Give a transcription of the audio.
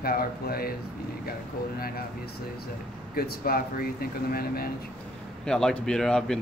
Power play is, you got a goal tonight, obviously. Is that a good spot for you, think, on the man advantage? Yeah, I'd like to be there. I've been